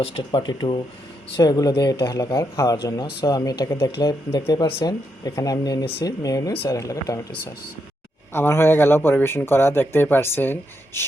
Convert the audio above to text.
Roasted potato, so এগুলো দিয়ে এটা হলো খাওয়ার জন্য। সো আমি এটাকে দেখতেই পারছেন, এখানে আমি নিয়ে নিচ্ছি মেয়োনিজ আর হলো টমেটো সস। আমার হয়ে গেল পরিবেশন করা, দেখতেই পারছেন।